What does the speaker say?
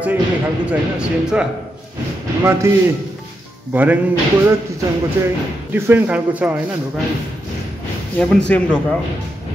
चाहिँ एउटै खालको छ होइन, सेम छ। माथि भर्याङको र किचनको चाहिँ डिफ्रेन्ट खालको छ होइन ढोका। यहाँ पनि सेम ढोका हो।